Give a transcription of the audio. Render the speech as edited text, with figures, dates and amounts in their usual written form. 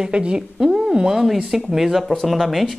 Cerca de 1 ano e 5 meses aproximadamente.